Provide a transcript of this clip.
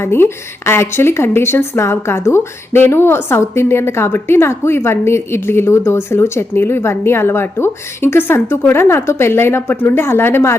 అని. Actually conditions నావి కాదు, నేను సౌత్ ఇండియన్ కాబట్టి నాకు ఇవన్నీ ఇడ్లీలు, దోశలు, చట్నీలు ఇవన్నీ అలవాటు. ఇంకా సంతు కూడా నాతో పెళ్ళైనప్పటి నుండి అలానే.